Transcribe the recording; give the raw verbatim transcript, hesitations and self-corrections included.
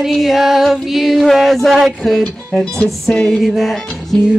Of you as I could, and to say that you.